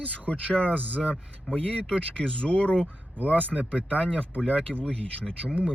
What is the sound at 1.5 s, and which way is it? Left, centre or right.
Speech, left.